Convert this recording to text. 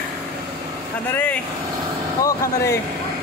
Khanare. Oh, khanare.